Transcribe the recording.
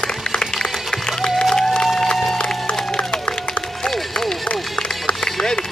Ho, ho, ho.